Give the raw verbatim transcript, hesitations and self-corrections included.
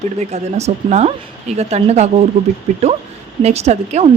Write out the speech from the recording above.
ಬಿಡಬೇಕು ಅದನ್ನು ಸೊಪ್ಪನ್ನ. ಈಗ ತಣ್ಣಗಾಗೋವರೆಗೂ ಬಿಟ್ಬಿಟ್ಟು ನೆಕ್ಸ್ಟ್ ಅದಕ್ಕೆ ಒಂದು.